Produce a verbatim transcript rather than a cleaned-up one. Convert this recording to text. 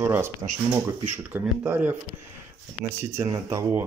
Раз, потому что много пишут комментариев относительно того,